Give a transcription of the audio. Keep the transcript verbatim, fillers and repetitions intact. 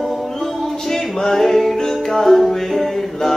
ลงใช่ไหมหรือการเวลา